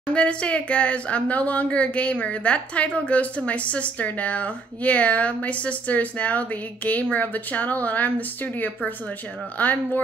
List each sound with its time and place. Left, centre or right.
0.1 s speech: centre
9.6 s speech: left